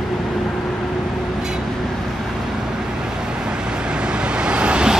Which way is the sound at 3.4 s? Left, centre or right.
Right.